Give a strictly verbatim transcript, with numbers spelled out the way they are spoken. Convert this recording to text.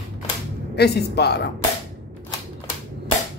E si spara.